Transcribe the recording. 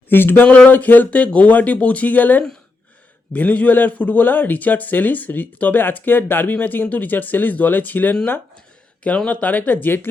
ইস্টবেঙ্গলের হয়ে খেলতে গৌহাটি পৌঁছে গেলেন ভেনিজুয়েলার ফুটবলার রিচার্ড সেলিস। তবে আজকের ডার্বি ম্যাচে কিন্তু রিচার্ড সেলিস দলে ছিলেন না, কেননা তার একটা জেট।